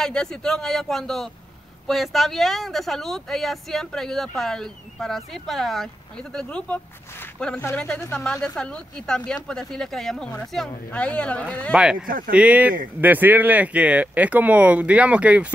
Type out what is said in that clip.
De Citrón, ella cuando pues está bien de salud, ella siempre ayuda para ahí del grupo. Pues lamentablemente ella está mal de salud y también pues decirle que la llamamos en oración. Ahí a la bebé de ella. Vaya, y decirles que es como, digamos que